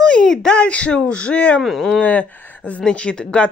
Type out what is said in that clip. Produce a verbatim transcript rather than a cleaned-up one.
и дальше уже, значит, готовим.